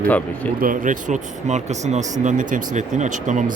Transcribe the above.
Tabii ki. Burada Rexroth markasının aslında ne temsil ettiğini açıklamamız